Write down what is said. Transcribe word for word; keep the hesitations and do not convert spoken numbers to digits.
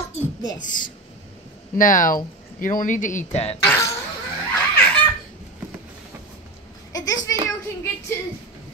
Eat this. No, you don't need to eat that. If this video can get to